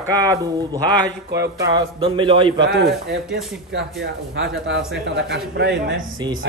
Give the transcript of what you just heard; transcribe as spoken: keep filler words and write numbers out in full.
Cá, do, do hard, qual é o que tá dando melhor aí pra tu? Cara, É porque assim, porque o hard já tá acertando a caixa pra ele, né? Sim, sim.